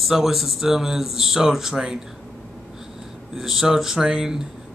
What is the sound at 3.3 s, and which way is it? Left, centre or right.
Speech, centre.